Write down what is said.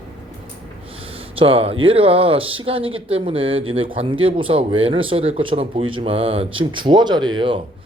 자, 얘가 시간이기 때문에 니네 관계부사 when을 써야 될 것처럼 보이지만 지금 주어 자리예요.